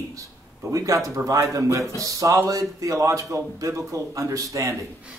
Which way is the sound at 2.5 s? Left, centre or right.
Right.